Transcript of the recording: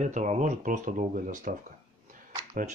Этого, а может, просто долгая доставка. Значит,